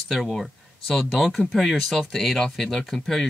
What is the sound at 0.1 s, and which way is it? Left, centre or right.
Speech, centre.